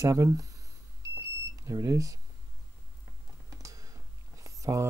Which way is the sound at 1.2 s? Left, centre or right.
Right.